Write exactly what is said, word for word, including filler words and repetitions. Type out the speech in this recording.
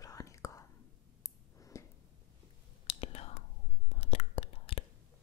Ialuronico Low Molecular.